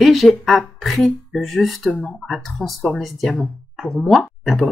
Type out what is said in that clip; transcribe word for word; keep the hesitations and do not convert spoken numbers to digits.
Et j'ai appris justement à transformer ce diamant pour moi d'abord.